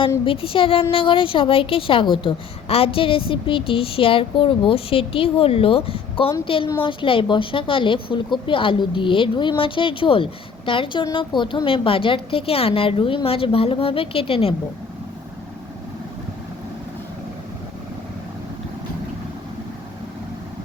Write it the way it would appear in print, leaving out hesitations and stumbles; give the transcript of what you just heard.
বিদিশার রান্নাঘরে সবাইকে স্বাগত। আজ যে রেসিপিটি শেয়ার করব সেটি হলো কম তেল মশলায় বর্ষাকালে ফুলকপি আলু দিয়ে রুই মাছের ঝোল। তার জন্য প্রথমে বাজার থেকে আনা রুই মাছ ভালোভাবে কেটে নেব।